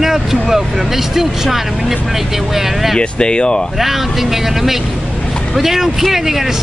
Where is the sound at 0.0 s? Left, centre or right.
Centre.